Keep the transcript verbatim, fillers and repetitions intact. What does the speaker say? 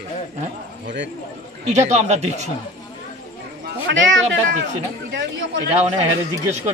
হ্যাঁ, এটা তো আমরা দেখছি না, এটা তো আমরা দেখছি না, এটা মানে হেরে জিজ্ঞেস করে।